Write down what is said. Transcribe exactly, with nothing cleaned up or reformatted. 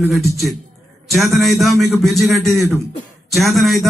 కట్టించేది, చేతనైతే మీకు బ్రిడ్జి కట్టియటం, చేతనైతే.